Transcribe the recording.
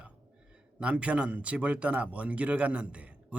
남편은 집을 떠나 먼 길을 갔는데.